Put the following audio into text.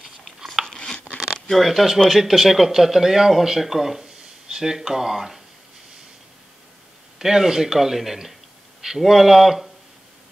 Joo, ja tässä voi sitten sekoittaa tänne jauhon sekaan teelusikallinen suolaa.